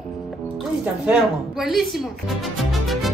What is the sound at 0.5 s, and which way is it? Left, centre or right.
A woman's voice, centre.